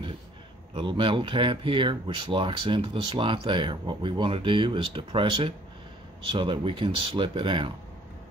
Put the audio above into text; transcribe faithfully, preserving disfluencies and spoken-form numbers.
Little metal tab here which locks into the slot there. What we want to do is depress it so that we can slip it out.